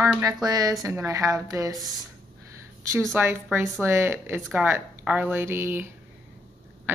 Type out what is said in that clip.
Arm necklace, and then I have this Choose Life bracelet. It's got Our Lady.